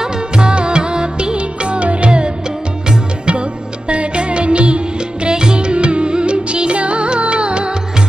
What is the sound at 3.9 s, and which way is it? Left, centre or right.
Music, right.